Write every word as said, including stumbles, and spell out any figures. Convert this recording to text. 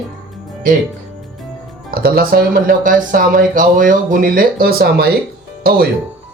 एक. आता लसावी म्हणल्यावर काय? सामायिक अवयव गुणिले असामायिक अवयव.